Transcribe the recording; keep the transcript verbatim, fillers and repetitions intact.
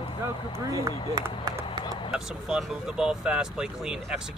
Have some fun, move the ball fast, play clean, execute.